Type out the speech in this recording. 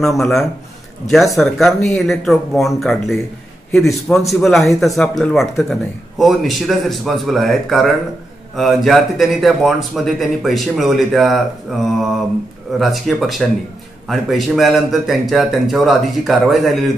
मला ज्या सरकारने हे इलेक्ट्रॉनिक बॉन्ड काढले हे रिस्पॉन्सिबल आहेत असं आपल्याला वाटतं का नाही? हो, निश्चितच रिस्पॉन्सिबल आहेत, कारण ज्या अर्थी त्यांनी त्या बॉन्ड्समध्ये त्यांनी पैसे मिळवले त्या राजकीय पक्षांनी आणि पैसे मिळाल्यानंतर त्यांच्यावर आधी जी कारवाई झालेली.